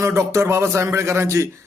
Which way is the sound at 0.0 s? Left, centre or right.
Right.